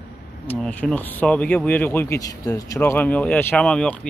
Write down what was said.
Shuni hisobiga bu yerga qo'yib ketishibdi. Chiroq ham yo'q, sham ham yoqib.